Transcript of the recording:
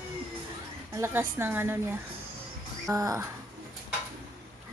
Ang lakas ng ano niya.